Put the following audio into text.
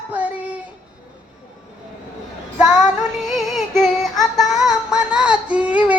परी जाणून घे आता मनाची.